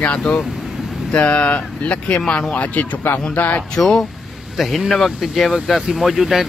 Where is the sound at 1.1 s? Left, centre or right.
Left.